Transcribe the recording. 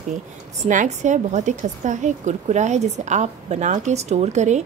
Snacks है, बहुत ही खस्ता है, कुरकुरा है, जिसे आप बना के स्टोर करें।